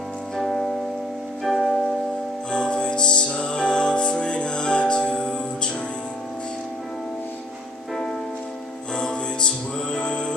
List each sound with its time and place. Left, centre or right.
0.4 s music: centre
2.5 s music: left
9.4 s music: left